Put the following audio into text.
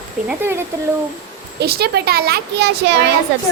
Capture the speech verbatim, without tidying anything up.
പിന്നത്തെ വീഡിയോത്തുള്ളൂ. ഇഷ്ടപ്പെട്ടാൽ ലൈക്ക് ചെയ്യുക, ഷെയർ ചെയ്യുക, സബ്സ്ക്രൈബ്.